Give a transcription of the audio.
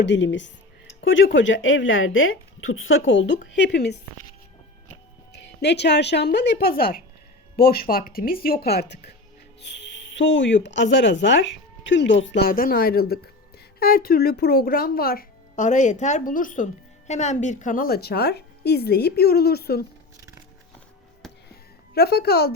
Dilimiz. Koca koca evlerde tutsak olduk hepimiz. Ne çarşamba ne pazar. Boş vaktimiz yok artık. Soğuyup azar azar tüm dostlardan ayrıldık. Her türlü program var. Ara yeter bulursun. Hemen bir kanal açar, izleyip yorulursun. Rafa.